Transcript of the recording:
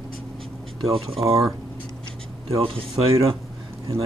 Delta R, delta theta, and